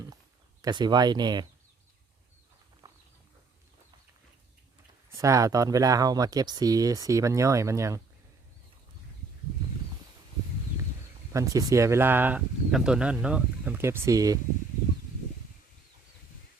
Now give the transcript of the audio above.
ก็สิไวแน่ ซ่าตอนเวลาเฮามาเก็บสี สีมันย่อยมันหยัง มันสิเสียเวลานำตัวนั้นเนาะ นำเก็บสี